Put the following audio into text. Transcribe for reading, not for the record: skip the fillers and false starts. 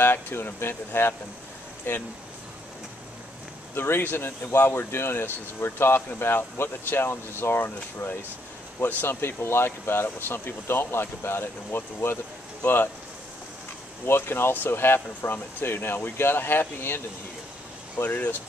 Back to an event that happened, and the reason and why we're doing this is we're talking about what the challenges are in this race, what some people like about it, what some people don't like about it, and what the weather, but what can also happen from it too. Now, we got a happy ending here, but it is